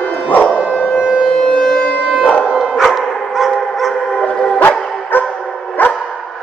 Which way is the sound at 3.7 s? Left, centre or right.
Centre.